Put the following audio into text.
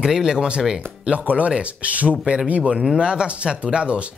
Increíble cómo se ve. Los colores súper vivos, nada saturados.